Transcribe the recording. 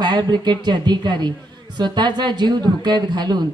Fire ब्रिगेडचे अधिकारी स्वतःचा जीव धोक्यात घालून.